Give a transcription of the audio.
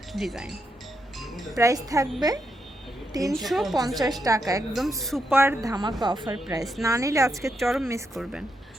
Design. Price থাকবে 350 টাকা, একদম সুপার ধামাকা অফার প্রাইস। না নিলে আজকে চরম মিস করবেন।